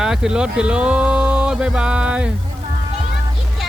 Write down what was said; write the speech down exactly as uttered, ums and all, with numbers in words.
ขึ้นรถขึ้นรถบ๊ายบาย